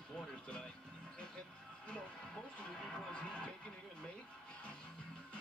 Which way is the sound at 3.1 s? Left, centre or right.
Left.